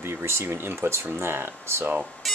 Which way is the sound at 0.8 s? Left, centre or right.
Right.